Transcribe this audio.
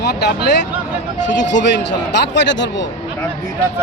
আমার ডাবলে সুযোগ হবে ইনশাল্লাহ। দাঁত কয়টা ধরবো? দাঁত দুই দাঁত।